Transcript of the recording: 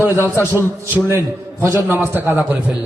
জলসা শুনলেন, ফজর নামাজটা কাজা করে ফেললেন।